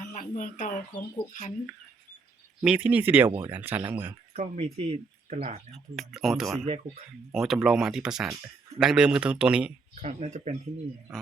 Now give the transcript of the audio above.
หลักเมืองเก่าของขุขันธ์ มีที่นี่ที่เดียวบ่อาจารย์ศาลหลักเมือง ก็มีที่ตลาดนะครับทุกวัน อ๋อตลาด สี่แยกขุขันธ์ อ๋อจำลองมาที่ปราสาทดั้งเดิมคือตรงนี้ ครับน่าจะเป็นที่นี่